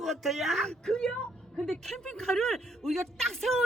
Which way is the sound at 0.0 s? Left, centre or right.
Centre.